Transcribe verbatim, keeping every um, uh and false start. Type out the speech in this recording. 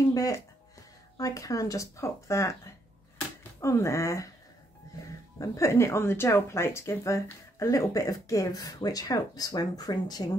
Bit, I can just pop that on there. I'm putting it on the gel plate to give a, a little bit of give, which helps when printing.